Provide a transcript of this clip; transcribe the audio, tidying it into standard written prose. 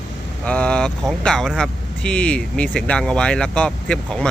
ของเก่านะครับที่มีเสียงดังเอาไว้แล้วก็เทียบของใหม่